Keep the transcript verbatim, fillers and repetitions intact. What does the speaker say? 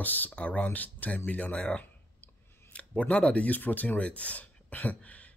Around ten million naira. But now that they use floating rates,